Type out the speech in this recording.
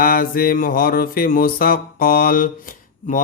লাজিম হরফি মুসাক্কল।